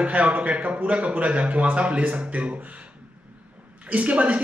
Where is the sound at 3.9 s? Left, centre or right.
Right.